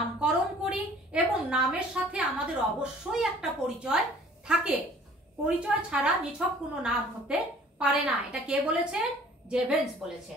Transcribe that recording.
নামকরণ করি এবং নামের সাথে আমাদের অবশ্যই একটা পরিচয় থাকে। পরিচয় ছাড়া নিছক কোনো নাম হতে পারে না। এটা কে বলেছে? জেভেন্স বলেছে।